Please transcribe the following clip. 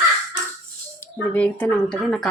ఇది వేగుతూనే ఉంటుంది. నాకు.